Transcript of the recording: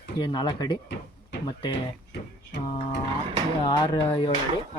4 ಅಡಿ ಮತ್ತು 6-7 ಅಡಿ.